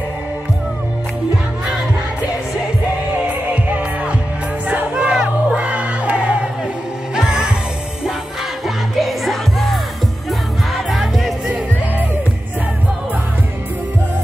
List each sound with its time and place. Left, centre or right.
3.3 s music: centre
4.9 s crowd: centre
7.2 s music: centre
8.6 s music: centre
10.9 s music: centre